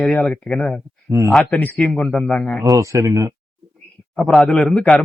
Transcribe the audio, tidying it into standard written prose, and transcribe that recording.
ஏரியால ஆத்தண்ணி ஸ்கீம் கொண்டு வந்தாங்க. ஓ சரிங்க. அப்புறம் அதுல இருந்து.